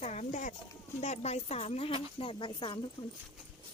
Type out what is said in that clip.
3แดดบ่าย 3นะคะ แดดบ่าย 3ทุกคน